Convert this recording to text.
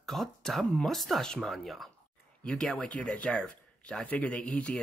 Goddamn mustache man, ya. You get what you deserve. So I figure the easiest